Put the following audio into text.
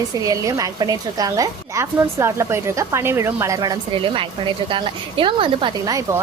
சீரியல்லையும் act பண்ணிட்டு இருக்காங்க. Afternoon ஸ்லாட்ல போயிட்டு இருக்க பனிவிழும் மலர்வனம் சீரியலையும் ஆக்ட் பண்ணிட்டு இருக்காங்க. இவங்க வந்து பாத்தீங்கன்னா இப்போ